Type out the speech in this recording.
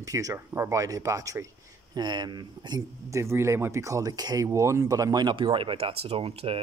Computer or by the battery. I think the relay might be called the K1, but I might not be right about that, so don't